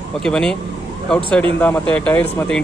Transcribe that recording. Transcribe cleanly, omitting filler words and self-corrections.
Okay, ಬನ್ನಿ out ಸೈಡಿಂದ ಮತ್ತು ಟೈರ್ಸ್ ಮತ್ತು.